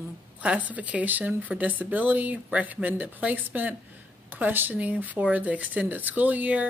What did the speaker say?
Classification for disability, recommended placement, questioning for the extended school year.